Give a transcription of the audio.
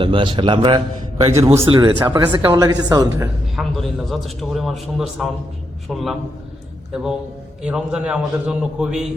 মাশাআল্লাহ, আমরা কয়েকজন মুসলিম রয়েছে। আপনার কাছে কেমন লাগেছে সাউন্ডটা? আলহামদুলিল্লাহ, যথেষ্ট পরিমাণ সুন্দর সাউন্ড শুনলাম এবং এই রমজানে আমাদের জন্য খুবই।